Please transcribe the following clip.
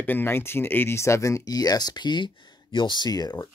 In 1987 ESP, you'll see it, or